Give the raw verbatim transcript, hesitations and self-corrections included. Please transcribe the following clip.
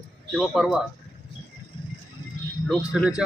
किंवा परवा लोकसभेच्या.